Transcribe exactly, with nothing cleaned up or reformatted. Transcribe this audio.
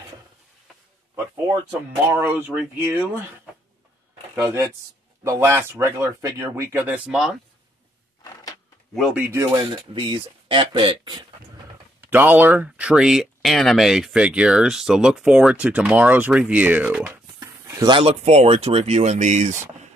But for tomorrow's review, because it's the last regular figure week of this month, we'll be doing these epic Dollar Tree anime figures. So look forward to tomorrow's review, because I look forward to reviewing these.